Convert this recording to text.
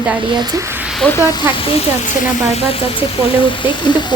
দাঁড়িয়ে আছি। ও তো আর থাকতেই চাচ্ছে না, বারবার চাচ্ছে কোলে উঠতে, কিন্তু।